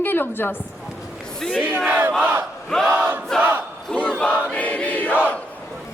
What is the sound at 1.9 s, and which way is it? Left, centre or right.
Battle cry, right.